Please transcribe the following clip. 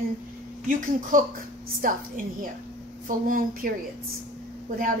You can cook stuff in here for long periods without